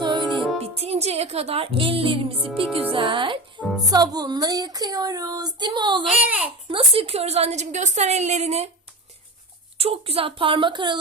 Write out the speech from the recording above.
Söyleyip bitinceye kadar ellerimizi bir güzel sabunla yıkıyoruz. Değil mi oğlum? Evet. Nasıl yıkıyoruz anneciğim? Göster ellerini. Çok güzel parmak araları.